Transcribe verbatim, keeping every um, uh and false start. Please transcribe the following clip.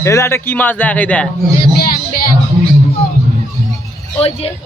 এই একটা কি মাছ দেখ, এই দেখ। ওই যে।